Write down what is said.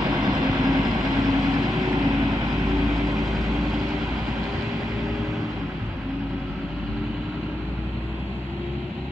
(no speech)